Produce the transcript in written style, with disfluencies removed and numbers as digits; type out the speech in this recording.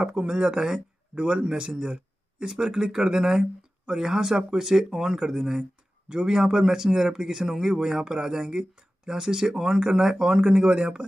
आपको मिल जाता है डुअल मैसेंजर, इस पर क्लिक कर देना है और यहाँ से आपको इसे ऑन कर देना है। जो भी यहाँ पर मैसेंजर एप्लीकेशन होंगे वो यहाँ पर आ जाएंगे। तो यहाँ से इसे ऑन करना है। ऑन करने के बाद यहाँ पर।